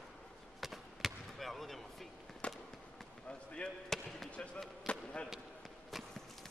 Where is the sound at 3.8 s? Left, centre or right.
Centre.